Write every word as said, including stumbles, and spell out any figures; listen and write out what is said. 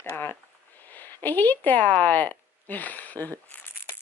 That. I hate that.